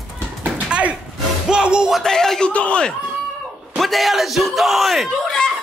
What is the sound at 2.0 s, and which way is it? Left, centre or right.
Speech, centre.